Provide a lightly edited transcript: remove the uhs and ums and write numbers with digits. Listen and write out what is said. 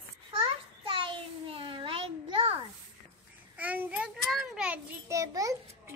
First I my glass. Underground vegetables.